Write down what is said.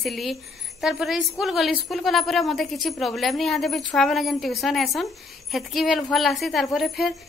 ଆସିଲି, ତାରପରେ ସ୍କୁଲ ଗଲି। ସ୍କୁଲ ଗଲା ପରେ ମତେ କିଛି ପ୍ରୋବ୍ଲେମ୍ ନି। ଇହାଦେ ବି ଛୁଆମାନେ ଯେନ୍ ଟ୍ୟୁସନ୍ ଆଏସନ୍, ହେତ୍କି ବେଲ୍ ଭଲ୍ ଲାଗ୍ସି। ତାରପରେ ଫେର୍।